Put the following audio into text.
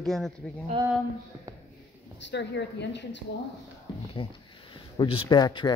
Again at the beginning? Start here at the entrance wall. Okay. We're just backtracking.